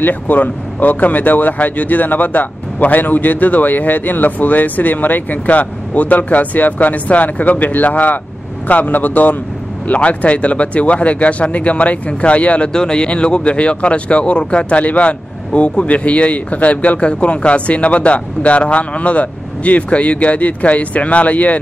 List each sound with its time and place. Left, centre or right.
0.0 s speech: left